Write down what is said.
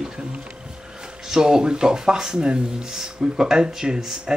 So we've got fastenings, we've got edges,